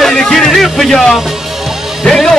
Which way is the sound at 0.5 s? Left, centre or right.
Centre.